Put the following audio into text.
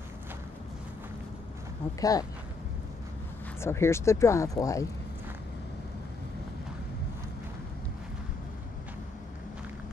Okay, so here's the driveway.